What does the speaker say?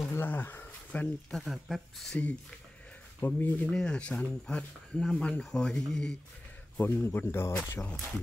ลา แฟนตา เป๊ปซี่ ก็มีเนื้อสันผัดน้ำมันหอย คนบนดอยชอบกิน